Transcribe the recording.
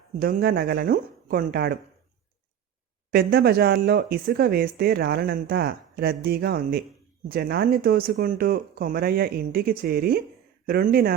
దొంగ నగలను కొంటాడు. పెద్ద బజార్లో ఇసుక వేస్తే రాలనంత రద్దీగా ఉంది. జనాన్ని తోసుకుంటూ కొమరయ్య ఇంటికి చేరి 2.